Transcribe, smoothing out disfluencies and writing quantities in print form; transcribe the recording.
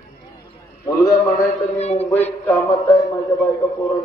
मुलगा म्हणायचं, मी मुंबईत कामात आहे, माझ्या बायका पोरांना.